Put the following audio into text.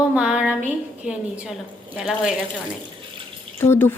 মা আর আমি খেয়ে নিই, চলো, বেলা হয়ে গেছে অনেক। তো।